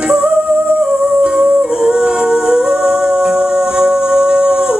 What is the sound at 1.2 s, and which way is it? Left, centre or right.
Humming, centre.